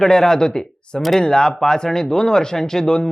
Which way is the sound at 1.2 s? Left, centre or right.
Centre.